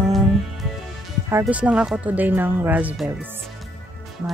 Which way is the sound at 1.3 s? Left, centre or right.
Centre.